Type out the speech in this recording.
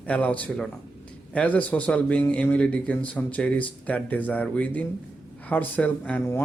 Allow ছিল না। As a social being, Emily Dickinson cherished that desire within herself and.